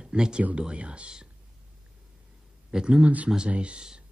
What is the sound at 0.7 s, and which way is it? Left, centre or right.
Speech, right.